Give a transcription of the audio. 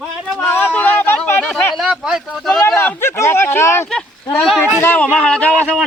મારે વાવાઝોડું આવવાનું પાડ્યું છે. અલા, ભાઈ, અલા, લાવજે તું અલ્યા, વાંચી લાવજે. કરણ, પેટી લાવ, આમાં હળગાવા છે.